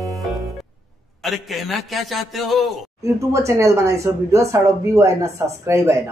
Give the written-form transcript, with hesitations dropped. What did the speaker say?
अरे कहना क्या चाहते हो? ইউটিউবো চ্যানেল বানাইছো, ভিডিও ছাড়ো, ভিউ আয় না, সাবস্ক্রাইব আয় না।